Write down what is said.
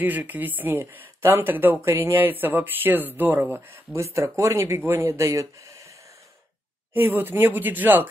Ближе к весне. Там тогда укореняется вообще здорово. Быстро корни бегония дает. И вот мне будет жалко.